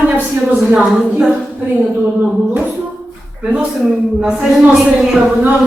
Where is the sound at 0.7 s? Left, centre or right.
Centre.